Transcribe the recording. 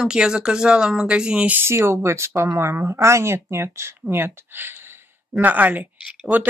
Я заказала в магазине Seobets, по-моему. А, нет, нет, нет. На Али. Вот.